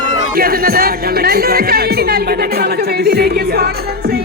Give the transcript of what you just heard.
എത്തുന്നത്. നല്ലൊരു കൈയടി നൽകി തന്നെ നമുക്ക് വേദിയിലേക്ക് സ്വാഗതം.